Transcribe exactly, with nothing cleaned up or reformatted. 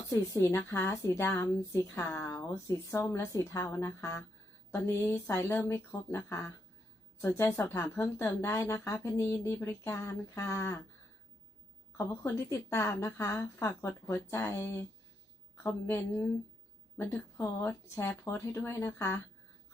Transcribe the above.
สีสีนะคะ สีดำ สีขาว สีส้ม และสีเทานะคะ ตอนนี้ไซส์เริ่มไม่ครบนะคะ สนใจสอบถามเพิ่มเติมได้นะคะเพนนียินดีบริการค่ะ ขอบพระคุณที่ติดตามนะคะ ฝากกดหัวใจ คอมเมนต์ บันทึกโพสต์ แชร์โพสต์ให้ด้วยนะคะ